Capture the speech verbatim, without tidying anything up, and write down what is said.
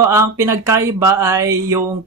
Ang pinagkaiba ay yung